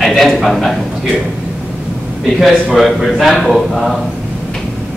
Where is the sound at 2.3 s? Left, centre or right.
Centre.